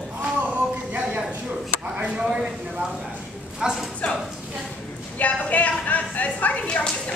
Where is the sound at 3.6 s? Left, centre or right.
Centre.